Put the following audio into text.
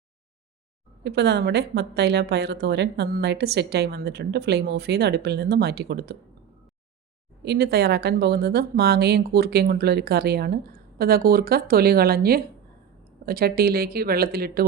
ഇപ്പോൾ നമ്മുടെ മത്തയില പയർ തോരൻ നന്നായിട്ട് സെറ്റായി വന്നിട്ടുണ്ട്. ഫ്ലെയിം ഓഫ് ചെയ്ത് അടുപ്പിൽ നിന്ന് മാറ്റി കൊടുത്തു. ഇനി തയ്യാറാക്കാൻ പോകുന്നത് മാങ്ങയും കൂർക്കയും കൊണ്ടുള്ളൊരു കറിയാണ്. അപ്പോൾ അതാ കൂർക്ക തൊലി കളഞ്ഞ് ചട്ടിയിലേക്ക് വെള്ളത്തിലിട്ട്.